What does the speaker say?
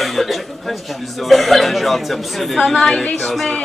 Gelecek. Biz de onun enerji altyapısıyla ilgili gerekli hazırlıkları